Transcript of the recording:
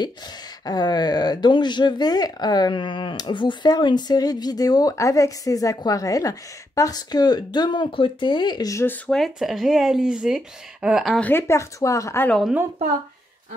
Donc je vais vous faire une série de vidéos avec ces aquarelles parce que de mon côté, je souhaite réaliser un répertoire. Alors non pas